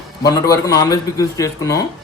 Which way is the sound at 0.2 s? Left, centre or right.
Centre.